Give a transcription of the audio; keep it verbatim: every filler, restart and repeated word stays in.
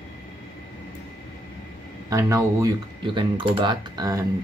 And now you, you can go back and